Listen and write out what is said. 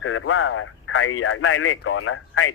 เกิดว่าใครอยากได้เลขก่อนนะ ให้